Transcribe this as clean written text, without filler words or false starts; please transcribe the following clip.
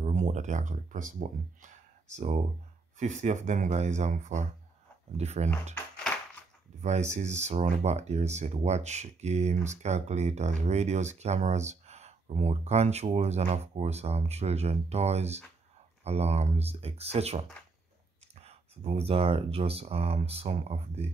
Remote that you actually press the button. So 50 of them, guys, for different devices. Around the back there it said watch, games, calculators, radios, cameras, remote controls, and of course children toys, alarms, etc. So those are just some of the